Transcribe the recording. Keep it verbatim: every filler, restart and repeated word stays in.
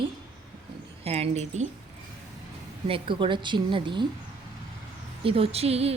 Hand ఇది, neck కూడా చిన్నది. ఇది వచ్చి.